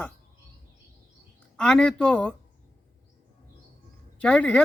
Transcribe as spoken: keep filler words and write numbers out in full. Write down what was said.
आणि तो child help.